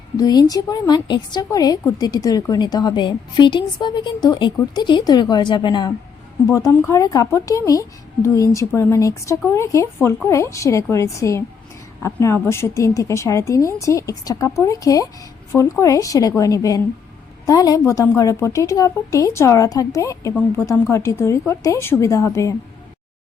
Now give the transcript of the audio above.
2 ইঞ্চি পরিমাণ এক্সট্রা করে কুর্তিটি তৈরি করে নিতে হবে। ফিটিংসভাবে কিন্তু এই কুর্তিটি তৈরি করা যাবে না। বোতাম ঘরের কাপড়টি আমি 2 ইঞ্চি পরিমাণ এক্সট্রা করে রেখে ফোল্ড করে সেলাই করেছি। আপনারা অবশ্যই 3 থেকে 3.5 ইঞ্চি এক্সট্রা কাপড় রেখে ফোল্ড করে সেলাই করে নেবেন। তাহলে বোতাম ঘরের পট্টির কাপড়টি চওড়া থাকবে এবং বোতাম ঘরটি তৈরি করতে সুবিধা হবে।